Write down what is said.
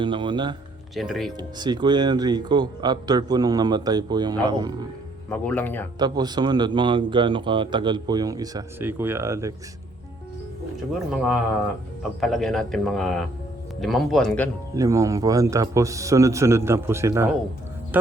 Yung nauna, Si Enrico. Si Kuya Enrico, after po nung namatay po yung Oo. Magulang niya. Tapos sumunod, mga gaano katagal po yung isa, si Kuya Alex? Siguro mga pagpalagay natin mga 5 buwan, gano'n. 5 buwan, tapos sunod-sunod na po sila. Oo.